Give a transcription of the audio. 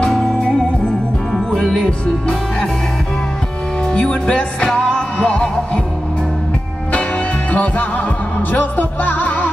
Ooh, listen, you had best start walking, 'cause I'm just about.